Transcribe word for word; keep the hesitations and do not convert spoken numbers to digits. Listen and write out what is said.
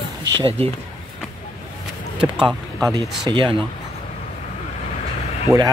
الشديد تبقى قضية الصيانة.